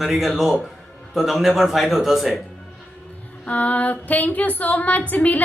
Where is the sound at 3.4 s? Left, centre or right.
Left.